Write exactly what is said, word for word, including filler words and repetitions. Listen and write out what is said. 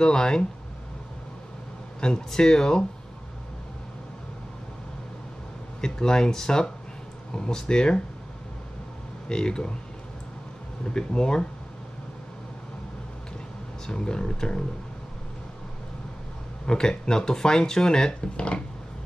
The line until it lines up. Almost there. There you go. A little bit more. Okay, so I'm gonna return them. Okay, now to fine tune it,